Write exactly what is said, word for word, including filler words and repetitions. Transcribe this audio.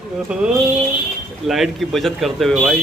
Light की बचत करते हुए भाई।